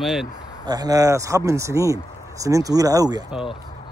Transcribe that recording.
زمان. إحنا أصحاب من سنين، سنين طويلة قوي يعني. آه.